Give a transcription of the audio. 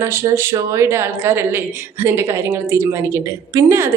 ഷോയുടെ ആൾക്കാരല്ലേ അതിന്റെ കാര്യങ്ങൾ തീരുമാനിക്കേണ്ടത്. പിന്നെ അത്.